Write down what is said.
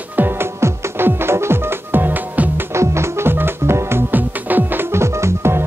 (no speech)